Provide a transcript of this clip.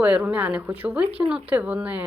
Румяни хочу викинути, вони.